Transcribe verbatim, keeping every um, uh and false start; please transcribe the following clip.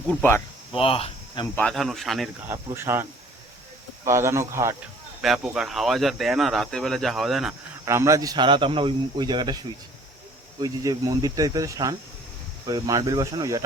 পুকুর পাড়, বাহ, বাঁধানো শানের ঘাট, পুরো শান বাঁধানো ঘাট, ব্যাপক। আর হাওয়া যা দেয় না রাতের বেলা, যা হাওয়া দেয় না। আর আমরা যে সারা রাত আমরা ওই ওই জায়গাটা শুয়েছি, ওই যে যে মন্দিরটা দেখতে পাচ্ছ শান, ওই মার্বেল বসানো ওই জায়গাটা।